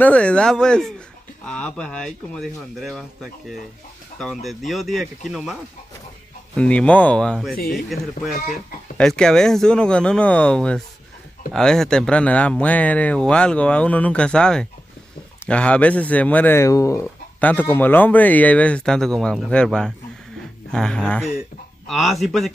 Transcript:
No se da, pues. Ah, pues ahí como dijo Andrés, hasta donde Dios diga que aquí nomás. Ni modo, va. Pues sí, ¿qué se le puede hacer? Es que a veces uno cuando uno, pues, a veces a temprana edad muere o algo, ¿va? Uno nunca sabe. Ajá, a veces se muere tanto como el hombre y hay veces tanto como la mujer, va. Ajá. Ah, sí, pues.